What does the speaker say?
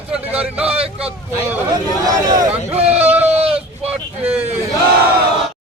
రెడ్డి గారి నాయకత్వం, కాంగ్రెస్ పార్టీ.